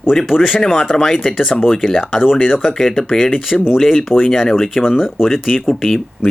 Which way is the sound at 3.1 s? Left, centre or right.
Centre.